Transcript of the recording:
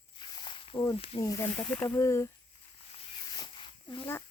ปูนหนีกันตะพื้ตะพือ เอาละ